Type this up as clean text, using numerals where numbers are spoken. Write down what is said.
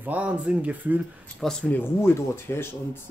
Wahnsinngefühl, was für eine Ruhe dort herrscht und